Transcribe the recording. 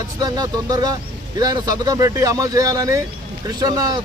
ఖచ్చితంగా తొందరగా ఇదైనా సంతకం పెట్టి అమలు చేయాలని కృష్ణన్న.